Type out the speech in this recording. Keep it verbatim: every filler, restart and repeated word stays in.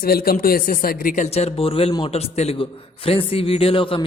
Welcome to S S Agriculture Borewell Motors Telugu. Friends, ఈ వీడియోలో ఒక.